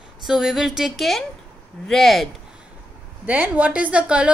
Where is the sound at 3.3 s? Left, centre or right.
Centre.